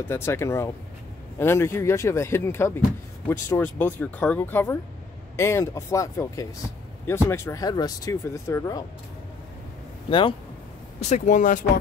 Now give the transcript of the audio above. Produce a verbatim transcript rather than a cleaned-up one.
That second row. And under here, you actually have a hidden cubby, which stores both your cargo cover and a flat fill case. You have some extra headrests too for the third row. Now, let's take one last walk.